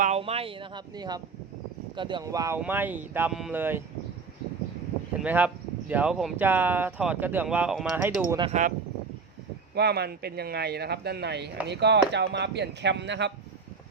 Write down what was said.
วาล์วไหม้นะครับนี่ครับ กระเดื่องวาล์วไหม้ดำเลย เห็นไหมครับ เดี๋ยวผมจะถอดกระเดื่องวาล์วออกมาให้ดูนะครับ ว่ามันเป็นยังไงนะครับ ด้านใน อันนี้ก็จะเอามาเปลี่ยนแคมนะครับ